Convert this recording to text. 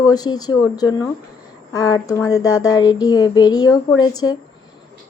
বসিয়েছি ওর জন্য। আর তোমাদের দাদা রেডি হয়ে বেরিয়েও পড়েছে।